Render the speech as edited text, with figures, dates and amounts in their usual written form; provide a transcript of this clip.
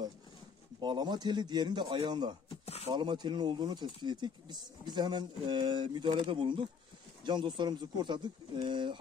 Bağlama teli, diğerinde ayağında. Bağlama telinin olduğunu tespit ettik. Biz de hemen müdahalede bulunduk. Can dostlarımızı kurtardık.